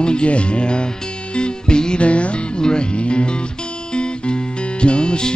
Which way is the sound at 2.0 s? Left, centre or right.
Left.